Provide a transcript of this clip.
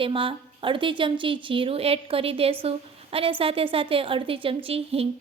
તેમાં અડધી ચમચી જીરું એડ કરી દેશું અને સાથે સાથે અડધી ચમચી હિંગ.